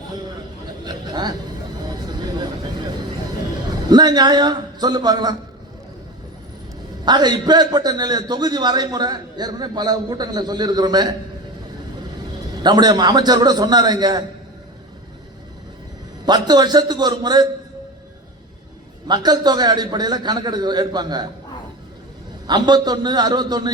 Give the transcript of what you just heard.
என்ன நியாயம் சொல்லு பார்க்கலாம். ஆக இப்பேற்பட்ட நிலை தொகுதி வரைமுறை ஏற்கனவே பல கூட்டங்களை சொல்லியிருக்கிறோமே. நம்முடைய அமைச்சர் கூட சொன்னார், இங்க 10 வருஷத்துக்கு ஒரு முறை மக்கள் தொகை அடிப்படையில் கணக்கெடுக்க எடுப்பாங்க. 51, 61,